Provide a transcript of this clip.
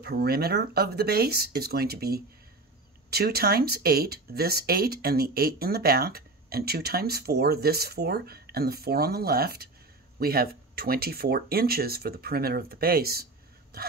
Perimeter of the base is going to be 2 times 8, this 8 and the 8 in the back, and 2 times 4, this 4 and the 4 on the left. We have 24 inches for the perimeter of the base. The